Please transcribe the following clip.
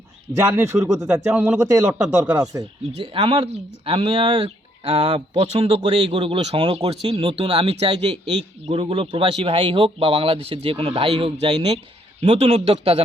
Journey শুরু করতে চাচ্ছে, আমার মনে করছে এই লটটার দরকার আছে। যে আমি আর পছন্দ করে এই গরুগুলো সংগ্রহ করছি নতুন। আমি চাই যে এই গরুগুলো প্রবাসী ভাই হোক বা বাংলাদেশের যে কোনো ভাই হোক যাই নেক, নতুন উদ্যোক্তা।